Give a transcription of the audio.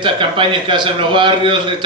Estas campañas que hacen los barrios,